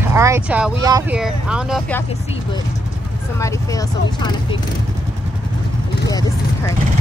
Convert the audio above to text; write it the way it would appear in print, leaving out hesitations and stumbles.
All right, you all, we out here. I don't know if you all can see, but somebody fell, so we trying to fix it. But yeah, this is crazy.